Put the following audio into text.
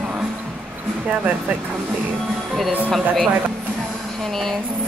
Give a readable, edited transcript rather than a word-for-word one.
Yeah, but it's like comfy. It is comfy. That's why I got Pennies.